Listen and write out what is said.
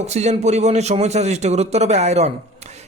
Oxygen পরিবহনের সমস্যা সৃষ্টি করে? উত্তর হবে আয়রন।